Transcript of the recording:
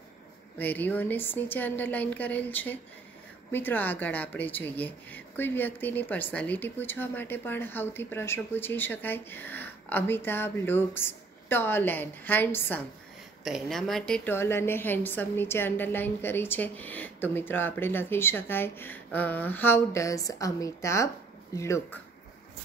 Very honest નીચે underline કરેલ છે. મિત્રો, આગળ આપણે જોઈએ, કોઈ વ્યક્તિની પર્સનાલિટી પૂછવા માટે પણ હાઉથી પ્રશ્ન પૂછી શકાય. Amitabh looks tall and handsome. તો એના માટે ટોલ અને હેન્ડસમ નીચે અંડરલાઇન કરી છે. તો મિત્રો, આપણે લખી શકાય, How does Amitabh look?